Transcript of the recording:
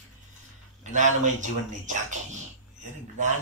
જ્ઞાનમય જીવનની ઝાંખી, જ્ઞાન.